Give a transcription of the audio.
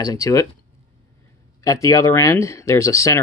To it. At the other end, there's a center